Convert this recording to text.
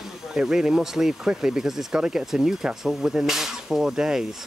It really must leave quickly because it's got to get to Newcastle within the next 4 days.